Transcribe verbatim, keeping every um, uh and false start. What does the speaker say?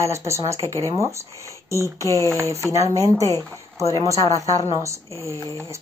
De las personas que queremos y que finalmente podremos abrazarnos. Eh,